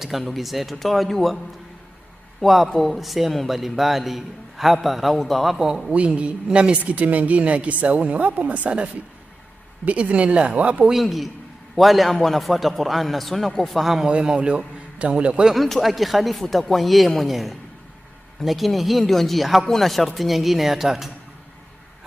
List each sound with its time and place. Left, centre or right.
0.0 s a man's voice: centre
2.4 s a man's voice: centre
5.9 s speech: right
6.8 s speech: right
9.8 s speech: right
10.9 s a man's voice: centre
14.0 s a man's voice: centre
15.5 s a man's voice: centre